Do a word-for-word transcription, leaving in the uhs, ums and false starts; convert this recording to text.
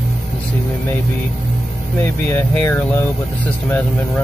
You see we may be, may be a hair low, but the system hasn't been running.